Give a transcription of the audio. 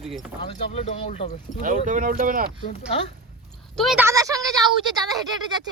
আমি চাপলে ডোঙা উল্টাবে। উল্টাবে না, উল্টাবে না। হ্যাঁ? তুমি দাদার সঙ্গে যাও, ওই যে দাদা হেঁটে হেঁটে যাচ্ছে।